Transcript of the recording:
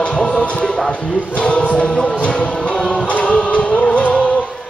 投手指定打击陈永清。